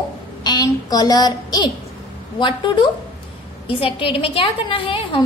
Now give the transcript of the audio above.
And colour it. What to do? इस activity में क्या करना है? हम